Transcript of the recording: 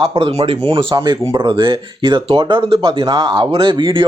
சாப்பிட்றதுக்கு முன்னாடி 3 சாமியை கும்பிட்றது, இதை தொடர்ந்து பார்த்தீங்கன்னா அவரே வீடியோ.